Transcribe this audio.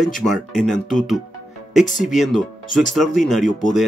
Benchmark en AnTuTu, exhibiendo su extraordinario poder.